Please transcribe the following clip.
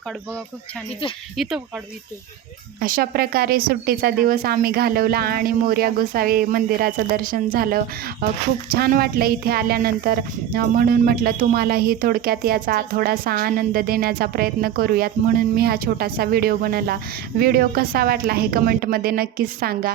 काढू बघा, खूप छान आहे. इथं काढू इथं. अशा प्रकारे सुट्टीचा दिवस आम्ही घालवला आणि मोरया गोसावी मंदिराचं दर्शन झालं. खूप छान वाटलं इथे आल्यानंतर. म्हणून म्हटलं तुम्हालाही थोडक्यात याचा थोडासा आनंद देण्याचा प्रयत्न करूयात, म्हणून मी हा छोटासा व्हिडिओ बनवला. व्हिडिओ कसा वाटला हे कमेंटमध्ये नक्कीच सांगा.